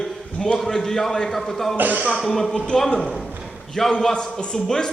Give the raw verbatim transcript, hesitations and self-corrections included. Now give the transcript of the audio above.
В мокре одіяло, яка питала мене: "Тато, ми потонемо?" Я у вас особисто.